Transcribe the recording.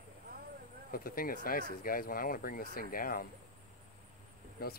But the thing that's nice is, guys, when I want to bring this thing down, notice